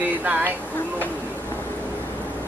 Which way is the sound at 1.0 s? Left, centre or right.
Left.